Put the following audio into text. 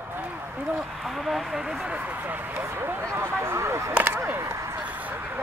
They don't. I'm about to say they better. They ain't got nobody new. Insurance.